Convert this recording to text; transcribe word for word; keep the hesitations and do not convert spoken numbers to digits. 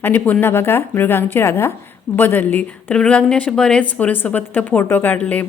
आणि पुन्हा बघा, मृगांकची राधा बदलली. तर मृगांकने असे बरेच पोरीसोबत तिथं फोटो काढले.